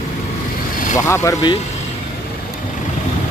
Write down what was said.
वहाँ पर भी।